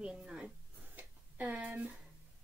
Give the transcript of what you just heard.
No.